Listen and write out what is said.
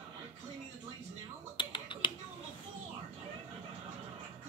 You're cleaning the glaze now? What the heck were you doing before?